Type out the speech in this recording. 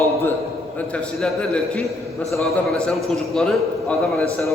Aldı. Yani tefsirler derler ki mesela Adem Aleyhisselam çocukları Adem Aleyhisselam.